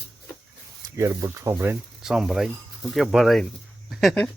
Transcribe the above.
Earbud સંભળાઈને સંભળાઈને હું કે ભરાઈને.